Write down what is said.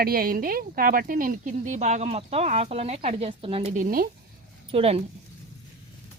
Ready అయింది కాబట్టి నేను కింది భాగం మొత్తం ఆకులనే కట్ చేస్తున్నాను దీన్ని. చూడండి.